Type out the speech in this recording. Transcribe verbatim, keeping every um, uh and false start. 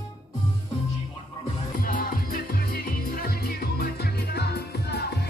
Ci vuol progresso. Destra, sinistra, c'è chi ruba e c'è chi danza.